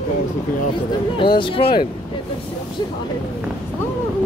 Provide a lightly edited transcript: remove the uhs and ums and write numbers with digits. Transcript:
Guys looking after them. That's great. Это все обжигает. Слава.